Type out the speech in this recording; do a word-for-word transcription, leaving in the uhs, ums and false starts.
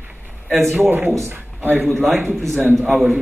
As your host, I would like to present our